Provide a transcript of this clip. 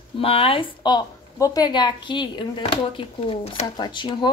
Mas, ó, vou pegar aqui, eu ainda tô aqui com o sapatinho.